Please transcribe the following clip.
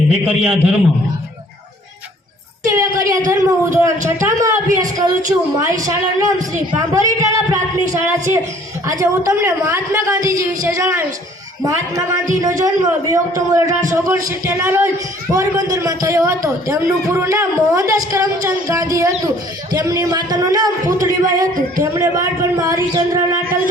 વેકરિયા ધર્મ. વેકરિયા ધર્મ. હું ધોરણ છઠ્ઠામાં અભ્યાસ કરું છું. મારી શાળાનું નામ શ્રી પાંભરીટાળા પ્રાથમિક શાળા છે. આજે હું તમને મહાત્મા ગાંધીજી વિશે જણાવીશ. મહાત્મા ગાંધીનો જન્મ 2 ઓક્ટોબર 1869ના રોજ પોરબંદરમાં થયો હતો. તેમનું પૂરું નામ મોહનદાસ કરમચંદ ગાંધી હતું. તેમની માતાનું નામ પુતળીબાઈ હતું. તેમણે બાળપણમાં હરિશ્ચંદ્ર નાટક.